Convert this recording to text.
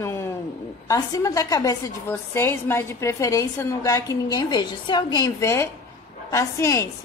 Acima da cabeça de vocês, mas de preferência num lugar que ninguém veja. Se alguém vê, paciência.